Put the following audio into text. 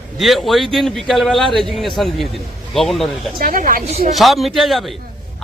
দিয়ে ওই দিন বিকালবেলা রেজিগনেশন দিয়ে দিন গভর্নরের কাছে, সব মিটে যাবে।